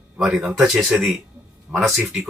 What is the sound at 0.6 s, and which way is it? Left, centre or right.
Speech, centre.